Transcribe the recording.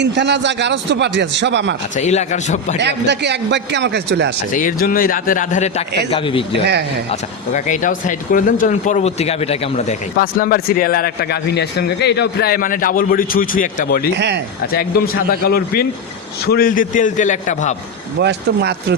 থানা যা গারস্থ পার্টি আছে সব আমার। আচ্ছা, এলাকার সব পার্টি এক ডাকে এক বাক্যে আমার কাছে চলে আসে। আচ্ছা, এর জন্যই রাতের আধারে টাক টাক গাভী বিক্রি হয়। হ্যাঁ। আচ্ছা, তো কাকা এটাও সাইড করে দেন, চলুন পরবর্তী গাভীটাকে আমরা দেখাই। 5 নাম্বার সিরিয়াল আর একটা গাভী নিয়ে আসলাম কাকা, এটাও প্রায় মানে ডাবল বডি ছুঁই ছুঁই একটা বডি। হ্যাঁ। আচ্ছা, একদম সাদা কালোর প্রিন্ট, শরীর দিয়ে তেল তেল একটা ভাব। বয়স তো মাত্র